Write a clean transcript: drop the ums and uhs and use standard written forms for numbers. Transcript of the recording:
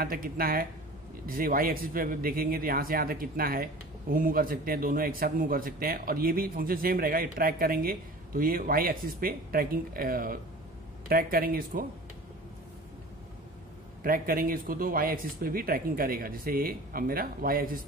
तक कितना है, जैसे वाई एक्सिस पे देखेंगे तो यहाँ से यहाँ तक कितना है वो मूव कर सकते हैं, दोनों एक साथ मूव कर सकते हैं। और ये भी फंक्शन सेम रहेगा, ये ट्रैक करेंगे तो ये वाई एक्सिस पे ट्रैक करेंगे इसको, ट्रैक करेंगे इसको तो वाई एक्सिस पे भी ट्रैकिंग करेगा। जैसे ये अब मेरा वाई एक्सिस।